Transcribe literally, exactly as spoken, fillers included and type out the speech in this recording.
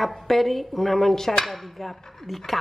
Capperi, una manciata di, cap- di